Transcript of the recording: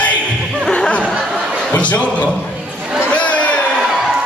Buongiorno.